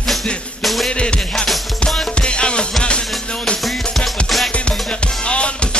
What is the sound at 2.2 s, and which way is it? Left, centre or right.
Music, centre.